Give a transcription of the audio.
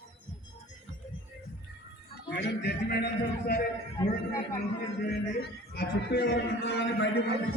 Madam, judge madam, ఒకసారి చూడండి, concentrate చేయండి. ఆ చుట్టూ ఎవరు ఉన్నా కానీ బయటకు పంపించండి.